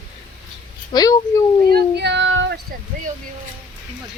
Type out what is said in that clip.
વયો ગયો. વયો ગયો વરસાદ, વયો ગયો.